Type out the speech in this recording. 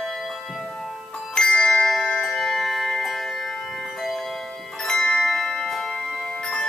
(no speech)